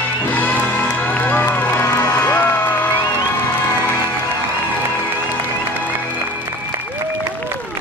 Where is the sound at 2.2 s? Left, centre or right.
Centre.